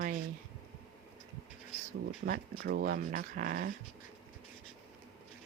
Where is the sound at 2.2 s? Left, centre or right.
Right.